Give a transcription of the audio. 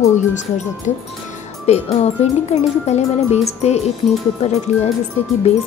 वो यूज़ कर सकते हो। पेंटिंग करने से पहले मैंने बेस पे एक न्यूज़पेपर रख लिया है जिसपे कि बेस।